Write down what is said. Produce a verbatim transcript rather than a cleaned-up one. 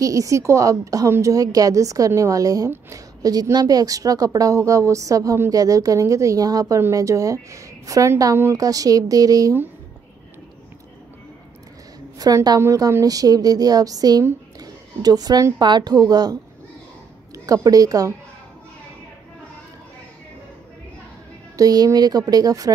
कि इसी को अब हम जो है गैदर्स करने वाले हैं। तो जितना भी एक्स्ट्रा कपड़ा होगा वो सब हम गैदर करेंगे। तो यहाँ पर मैं जो है फ्रंट आर्महोल का शेप दे रही हूँ। फ्रंट आर्महोल का हमने शेप दे दिया। अब सेम जो फ्रंट पार्ट होगा कपड़े का, तो ये मेरे कपड़े का फ्रंट।